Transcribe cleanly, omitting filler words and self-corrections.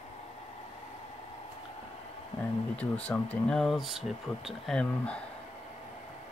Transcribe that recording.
And we do something else. We put M.